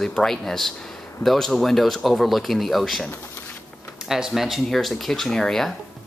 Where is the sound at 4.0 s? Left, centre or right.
Centre.